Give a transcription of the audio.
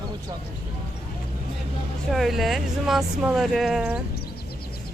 Şöyle üzüm asmaları.